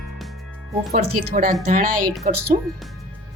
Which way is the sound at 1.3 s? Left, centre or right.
Right.